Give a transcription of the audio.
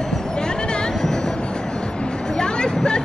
Down and up. Y'all are supposed